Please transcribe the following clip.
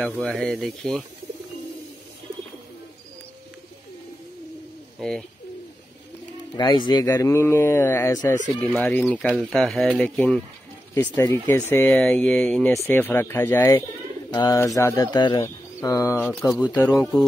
हुआ है, देखिए। गाइस ये गर्मी में ऐसा ऐसी बीमारी निकलता है, लेकिन किस तरीके से ये इन्हें सेफ रखा जाए। ज़्यादातर कबूतरों को।